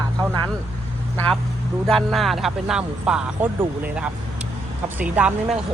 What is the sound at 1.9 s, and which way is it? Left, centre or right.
Speech, centre.